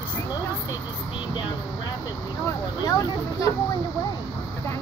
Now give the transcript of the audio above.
Slow the safety speed down rapidly before landing. No, there's people in the way.